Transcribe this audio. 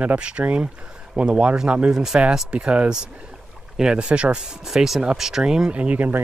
It upstream when the water's not moving fast, because you know the fish are facing upstream and you can bring